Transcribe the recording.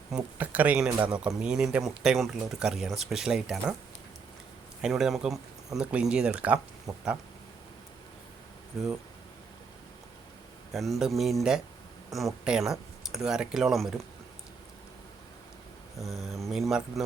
മുട്ടക്കറി എങ്ങനെ ഉണ്ടാകുന്ന നോക്കാം. മീനിന്റെ മുട്ടയും കൊണ്ടുള്ള ഒരു കറിയാണ്, സ്പെഷ്യലായിട്ടാണ്. അതിനൂടെ നമുക്ക് ഒന്ന് ക്ലീൻ ചെയ്തെടുക്കാം മുട്ട. ഒരു 2 മീനിന്റെ മുട്ടയാണ്, ഒരു അര കിലോളം വരും. മീൻ മാർക്കറ്റിൽ നിന്ന്.